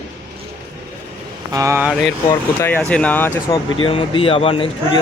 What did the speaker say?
আর এরপর কোথায় আছে না আছে সব ভিডিওর মধ্যেই আবার নেক্সট ভিডিও।